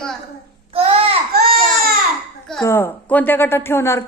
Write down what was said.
क. कोणत्या गटात ठेवणार?